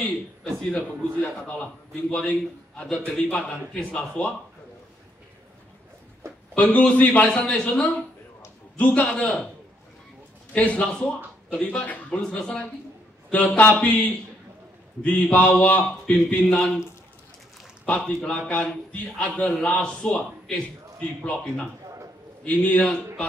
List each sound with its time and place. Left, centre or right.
0.0 s a man's voice: centre
6.5 s a man's voice: left
10.5 s a man's voice: centre
15.0 s a man's voice: centre
17.8 s a man's voice: centre